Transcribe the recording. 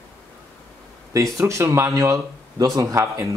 The instruction manual doesn't have a